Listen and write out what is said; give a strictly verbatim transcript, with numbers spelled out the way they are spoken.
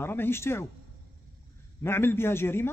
ماهيش تاعو، ما عمل بها جريمة.